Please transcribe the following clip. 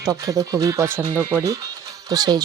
টক খেতে খুবই পছন্দ করি, তো সেই।